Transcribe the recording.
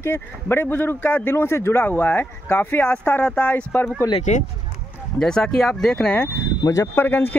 के बड़े बुजुर्ग का दिलों से जुड़ा हुआ है, काफ़ी आस्था रहता है इस पर्व को लेके। जैसा कि आप देख रहे हैं मुजफ्फरगंज के